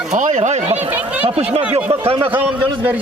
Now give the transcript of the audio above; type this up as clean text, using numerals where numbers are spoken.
Hayır hayır, bak kapışmak yok. Bak kaymakam amcanız verecek.